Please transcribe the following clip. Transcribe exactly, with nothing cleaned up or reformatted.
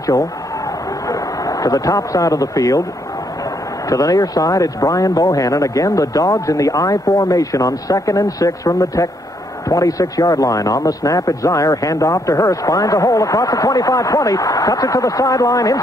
To the top side of the field. To the near side, it's Brian Bohannon. Again, the Dogs in the I formation on second and six from the Tech twenty-six-yard line. On the snap, it's Zeier. Hand off to Hurst. Finds a hole across the twenty-five twenty. Cuts it to the sideline.